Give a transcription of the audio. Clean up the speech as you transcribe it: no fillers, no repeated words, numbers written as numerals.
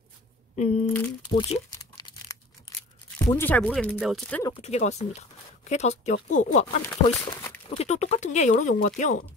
뭐지? 뭔지 잘 모르겠는데 어쨌든 이렇게 두 개가 왔습니다. 이렇게 다섯 개 왔고, 우와, 하나 더 있어. 이렇게 또 똑같은 게 여러 개 온 것 같아요.